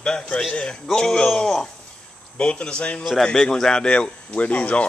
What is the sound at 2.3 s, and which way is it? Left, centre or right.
Speech, centre.